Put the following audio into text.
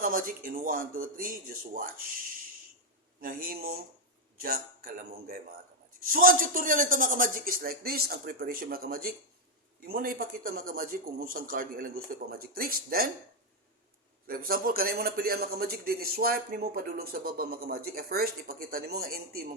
Kamagic, in 1, 2, 3, just watch. Nahimong Jack Kalamunggay, mga kamagic. So ang tutorial nito, mga kamagic, is like this. Ang preparation, mga kamagic. Imo na ipakita, mga kamagic, kung unsang card ni ilang gusto pa magic tricks. Then, for example, kanay mo na pilian, mga kamagic, din i-swipe nimo padulong sa baba, mga kamagic. At first, ipakita nimo nga empty mo.